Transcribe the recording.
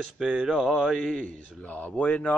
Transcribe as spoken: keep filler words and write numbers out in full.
Esperáis la buena.